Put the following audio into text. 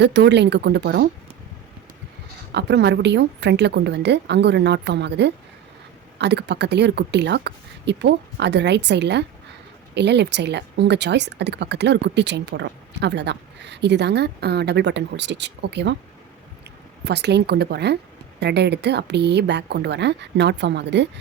Third லைனுக்கு கொண்டு போகிறோம். அப்புறம் மறுபடியும் ஃப்ரண்ட்டில் கொண்டு வந்து அங்கே ஒரு not form ஆகுது. அதுக்கு பக்கத்துலேயே ஒரு குட்டி லாக். இப்போது அது ரைட் சைடில் இல்லை லெஃப்ட் சைடில் உங்கள் சாய்ஸ். அதுக்கு பக்கத்தில் ஒரு குட்டி செயின் போடுறோம். அவ்வளோதான். இதுதாங்க double button whole stitch. ஓகேவா? ஃபஸ்ட் லைன் கொண்டு போகிறேன். த்ரெட்டை எடுத்து அப்படியே பேக் கொண்டு வரேன். Not form ஆகுது.